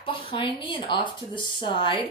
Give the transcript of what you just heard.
Behind me and off to the side.